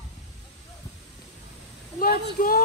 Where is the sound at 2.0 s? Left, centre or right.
Left.